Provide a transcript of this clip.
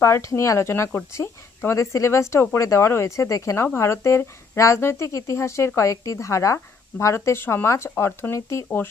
Part নিয়ে আলোচনা করছি। তোমাদের সিলেবাসটা উপরে দেওয়া রয়েছে, দেখে নাও। ভারতের রাজনৈতিক ইতিহাসের কয়েকটি ধারা, ভারতের সমাজ, অর্থনীতি ও